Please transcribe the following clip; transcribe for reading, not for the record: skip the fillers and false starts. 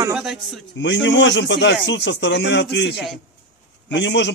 Подать в суд. Мы не можем подать в суд со стороны ответчика. Мы не можем.